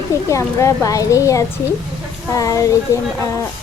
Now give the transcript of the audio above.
থেকে আমরা বাইরেই আছি। আর এই যে।